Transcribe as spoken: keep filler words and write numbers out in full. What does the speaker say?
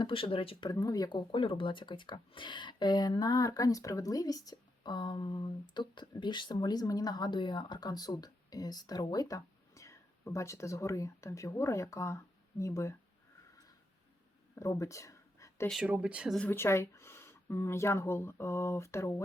Пише, до речі, в передмові, якого кольору була ця кицька. Е, На аркані "Справедливість" ем, тут більш символізм мені нагадує аркан "Суд" з Таро Уейта. Ви бачите згори там фігура, яка ніби робить те, що робить зазвичай янгол в Таро.